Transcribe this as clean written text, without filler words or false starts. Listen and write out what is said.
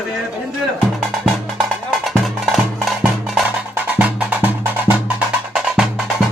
18,000.